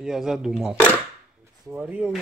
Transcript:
Я задумал. Сварил.